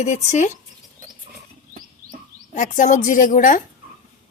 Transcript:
দিচ্ছি 1 চামচ জিরে গুঁড়া।